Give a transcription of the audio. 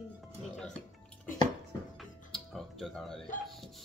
你再食。好，早唞啦你。